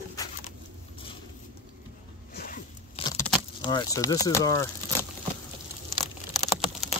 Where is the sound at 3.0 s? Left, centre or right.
Centre.